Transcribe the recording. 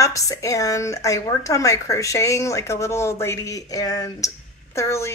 And I worked on my crocheting like a little old lady and thoroughly